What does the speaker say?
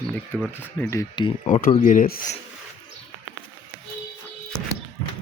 দেখতে পারতেছেন এটি একটি অটোর গ্যারেজ।